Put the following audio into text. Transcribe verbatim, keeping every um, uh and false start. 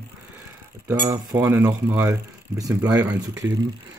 Da vorne nochmal ein bisschen Blei reinzukleben.